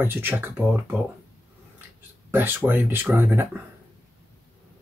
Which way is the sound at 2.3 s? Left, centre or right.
Centre.